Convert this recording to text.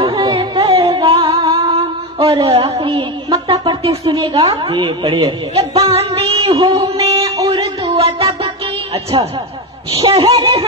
है पैगाम। और आखिरी मक्ता पढ़ते सुनेगा। जी पढ़िए। ये बांदी हूँ मैं उर्दू अदब की। अच्छा। शहर।